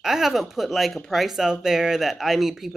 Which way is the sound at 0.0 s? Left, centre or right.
Centre.